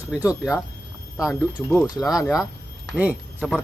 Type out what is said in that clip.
Screenshot ya. Tanduk jumbo, silakan ya. Nih, seperti.